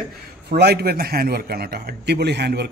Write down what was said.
ഫുള്ളായിട്ട് വരുന്ന ഹാൻഡ് വർക്കാണ് കേട്ടോ. അടിപൊളി ഹാൻഡ് വർക്ക്.